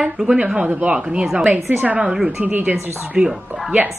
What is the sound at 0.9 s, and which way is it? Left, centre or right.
Speech, centre.